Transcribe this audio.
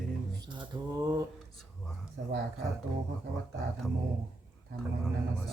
สาธุ Svākkhāto bhagavatā dhammo, dhammaṃ namassāmi.